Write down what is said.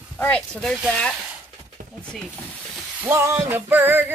All right, so there's that. Let's see. Longaberger.